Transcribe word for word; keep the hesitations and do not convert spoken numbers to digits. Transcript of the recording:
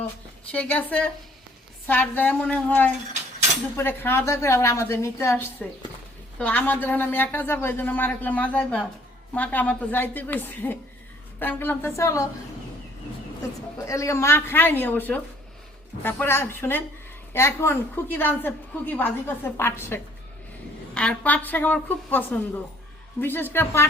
সে গেছে, স্যার যায় মনে হয় দুপুরে খাওয়া দাওয়া করে আবার আমাদের নিতে আসছে। তো আমাদের এখন আমি একা যাবো, এই জন্য মা রাখলে মা যাইবা, মাকে আমার তো যাইতে কইছে। তা আমি বললাম তো চলো। তো এদিকে মা খায়নি অবশ্য। তারপরে শুনেন, এখন খুকি রাঁধছে, খুকি ভাজি করছে পাট শাক। আর পাট শাক আমার খুব পছন্দ, বিশেষ করে পাট।